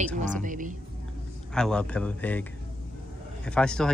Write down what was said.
Peyton was a baby. I love Peppa Pig. If I still had